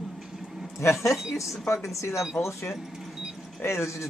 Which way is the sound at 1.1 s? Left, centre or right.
Centre.